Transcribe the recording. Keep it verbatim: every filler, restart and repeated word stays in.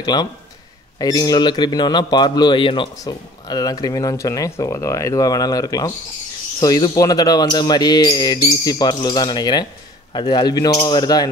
இருக்கலாம். ஐரிங்கில் உள்ள கிரிமினோனா பார் blue INO. So அதை தான் கிரிமினோன்னு சொன்னேன். ஸோ அது எதுவாக வேணாலும் இருக்கலாம். ஸோ இது போன தடவை வந்த மாதிரியே டிசி பார் ப்ளூ தான் நினைக்கிறேன். அது அல்பினோவாக வருதா?